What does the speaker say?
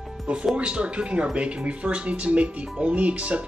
Before we start cooking our bacon, we first need to make the only acceptable